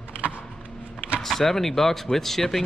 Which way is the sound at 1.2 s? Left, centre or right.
Centre.